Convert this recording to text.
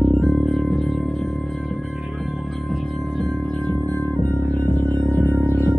(no speech)